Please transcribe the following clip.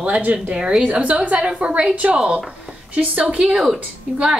Legendaries. I'm so excited for Rachel. She's so cute. You guys.